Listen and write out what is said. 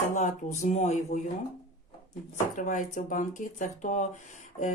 Салату з мойвою. Закривається в банки. Це хто